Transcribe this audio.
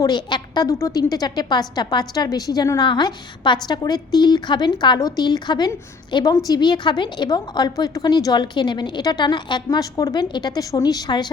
করে একটা, দুটো, তিনটে, চারটে, পাঁচটা, পাঁচটার বেশি যেন না হয়, পাঁচটা করে তিল খাবেন, কালো তিল খাবেন এবং চিবিয়ে খাবেন এবং অল্প একটুখানি জল খেয়ে নেবেন। এটা টানা এক মাস করবেন। এটাতে শনির সাড়ে।